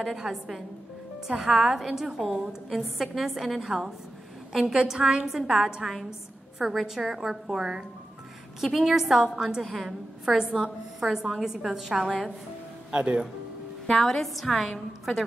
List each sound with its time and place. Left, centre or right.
0.0 s a woman's voice: centre
9.6 s a woman's voice: centre
13.9 s a woman's voice: centre